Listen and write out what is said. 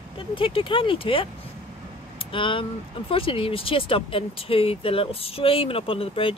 Didn't take too kindly to it. Unfortunately, he was chased up into the little stream and up onto the bridge.